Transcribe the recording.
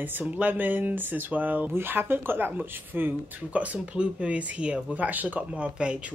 And some lemons as well. We haven't got that much fruit. We've got some blueberries here. We've actually got more veg.